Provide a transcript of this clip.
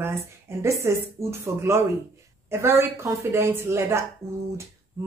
And this is Oud for Glory, a very confident leather oud.